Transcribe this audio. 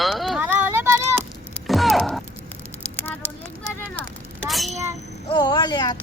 મારા ઓલે બન્યો. તારો ઓલે જ બન્યો ને. તારી યાર. ઓહો લે આ.